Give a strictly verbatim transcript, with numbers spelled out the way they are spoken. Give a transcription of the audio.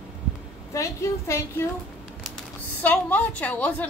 Thank you, thank you so much. I wasn't